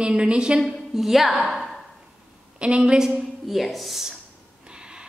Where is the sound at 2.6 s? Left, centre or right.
Centre.